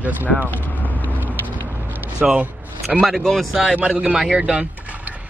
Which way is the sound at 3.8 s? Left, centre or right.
Right.